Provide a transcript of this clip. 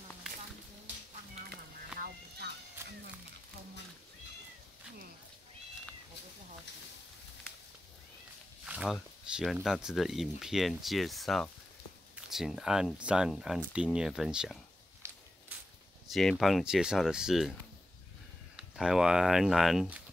好，喜欢大志的影片介绍，请按赞、按订阅、分享。今天帮你介绍的是台湾南。